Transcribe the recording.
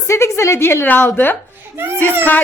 Size de güzel hediyeler aldım. Siz.